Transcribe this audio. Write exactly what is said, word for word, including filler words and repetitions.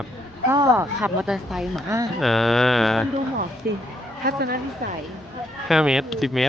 ก็ขับมอเตอร์ไซค์มา อ่า ดูหมอกสิทัศนวิสัย ห้าเมตรสิบเมตร